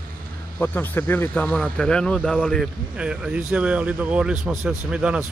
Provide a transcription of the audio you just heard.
Potom ste bili tamo na terenu, davali izjave, ali dogovorili smo se da se mi danas